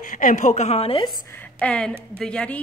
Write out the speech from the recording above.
And Pocahontas and the Yeti.